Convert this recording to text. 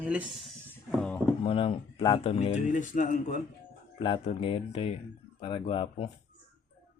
Hilis. Oh, mo nang platon ngayon. Medyo hilis na ang kuan. Platon ngayon day para gwapo.